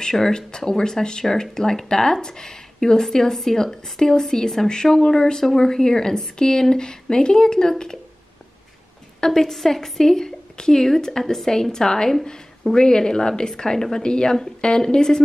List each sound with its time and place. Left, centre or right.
0.0 s speech: centre
9.2 s speech: centre